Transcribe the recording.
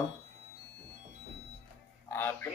아,